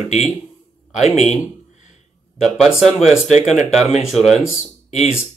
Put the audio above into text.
I mean, the person who has taken a term insurance is